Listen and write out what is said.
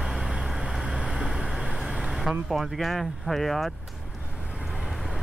हम पहुंच गए हैं हयात।